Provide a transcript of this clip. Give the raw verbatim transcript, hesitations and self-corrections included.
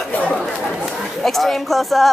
Extreme close up.